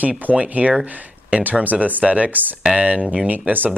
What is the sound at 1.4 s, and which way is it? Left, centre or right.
Speech, right.